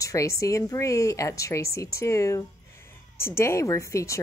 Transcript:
Tracy and Bree at Tracy 2. Today we're featuring